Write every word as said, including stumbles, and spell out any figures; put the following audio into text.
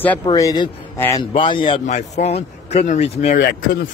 Separated, and Bonnie had my phone, couldn't reach Mary. I couldn't.